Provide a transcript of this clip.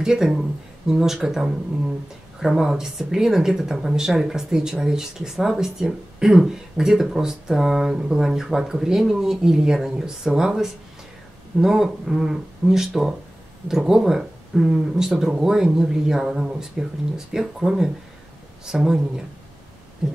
Где-то немножко там хромала дисциплина, где-то там помешали простые человеческие слабости, где-то просто была нехватка времени или я на нее ссылалась, но ничто другое не влияло на мой успех или неуспех, кроме самой меня.